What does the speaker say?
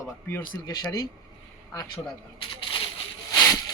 Pure সিল্কের শাড়ি 800 টাকা।